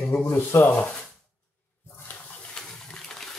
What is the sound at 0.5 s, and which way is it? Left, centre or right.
Speech, left.